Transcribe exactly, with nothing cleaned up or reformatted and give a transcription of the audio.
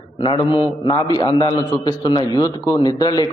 నడుము, నాభి అందాలను చూపిస్తున్న యూత్కు నిద్ర లేకుండా.